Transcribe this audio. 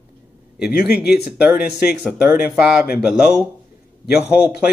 If you can get to 3rd and 6 or 3rd and 5 and below, your whole play